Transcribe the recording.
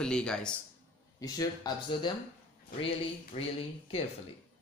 Guys. You should observe them really, really carefully.